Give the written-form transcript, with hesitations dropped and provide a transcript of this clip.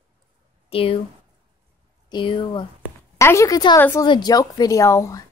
Do. Do. As you can tell, this was a joke video.